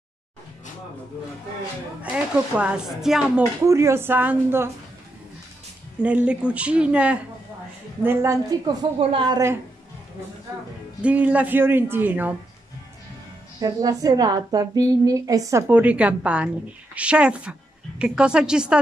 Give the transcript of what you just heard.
Ecco qua, stiamo curiosando nelle cucine, nell'antico focolare di Villa Fiorentino per la serata Vini e Sapori Campani. Chef, che cosa ci sta